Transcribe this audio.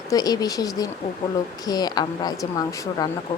তো এই বিশেষ দিন উপলক্ষে আমরা এই যে মাংস রান্না।